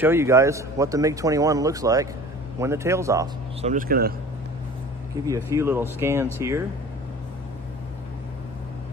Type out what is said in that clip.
Show you guys what the MiG-21 looks like when the tail's off. So I'm just gonna give you a few little scans here.